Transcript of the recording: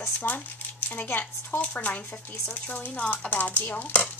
This one. And again, it's 12 for $9.50, so it's really not a bad deal.